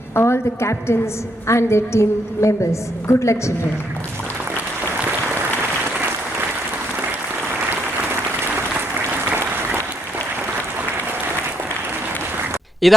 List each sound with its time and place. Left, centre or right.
0.1 s a woman's voice: left
12.8 s speech: centre